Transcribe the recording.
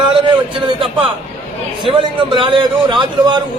వచ్చినది తప్ప శివలింగం రాలేదు. రాజుల వారు.